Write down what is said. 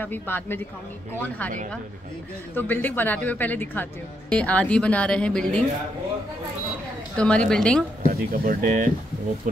अभी बाद में दिखाऊंगी कौन हारेगा, तो बिल्डिंग बनाते हुए पहले दिखाती हूँ। ये आदि बना रहे हैं बिल्डिंग, तो हमारी बिल्डिंग आदि का बर्थडे है, वो।